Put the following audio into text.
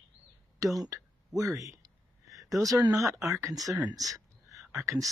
Don't worry. Those are not our concerns. Our